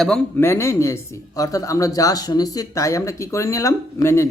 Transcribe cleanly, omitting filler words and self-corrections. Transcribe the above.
এবং মেনে নিয়েছি। অর্থাৎ আমরা যা শুনেছি তাই আমরা কি করে নিলাম? মেনে।